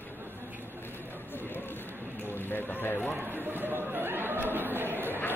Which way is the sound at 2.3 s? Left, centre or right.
Left.